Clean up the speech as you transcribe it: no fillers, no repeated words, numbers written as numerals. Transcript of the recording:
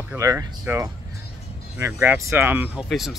Popular, so I'm gonna grab some, hopefully some.